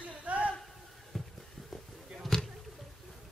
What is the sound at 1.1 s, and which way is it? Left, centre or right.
Music, centre.